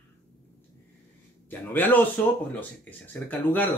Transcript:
Ya no ve al oso, pues lo que se acerca al lugar.